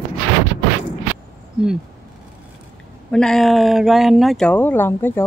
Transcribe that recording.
Ừ. Bữa nay Ryan nói chỗ làm cái chỗ.